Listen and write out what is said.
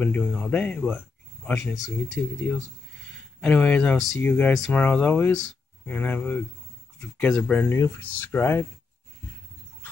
Been doing all day, but watching some YouTube videos. Anyways, I will see you guys tomorrow as always. And if you guys are brand new, subscribe.